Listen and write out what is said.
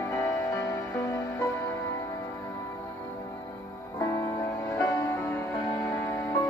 (no speech)